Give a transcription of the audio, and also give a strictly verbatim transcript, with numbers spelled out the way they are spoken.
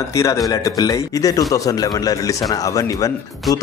தீராத விளையாட்டு பிள்ளை. இதே டூ தௌசண்ட் லெவன்ல ரிலீஸ் ஆன அவன் இவன், டூ.